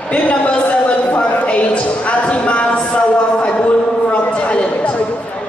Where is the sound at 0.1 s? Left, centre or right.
Left.